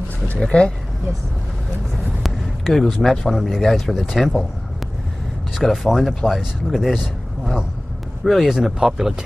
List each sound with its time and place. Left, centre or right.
0.5 s speech: centre
2.0 s vehicle: centre
3.0 s speech: centre
5.5 s speech: centre